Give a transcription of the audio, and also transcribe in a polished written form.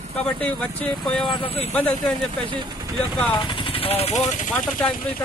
కాబట్టి వచ్చి పోయే వాళ్ళకు ఇబ్బంది అవుతుందని చెప్పేసి ఈ యొక్క వాటర్ ట్యాంకులు ఇక్కడ.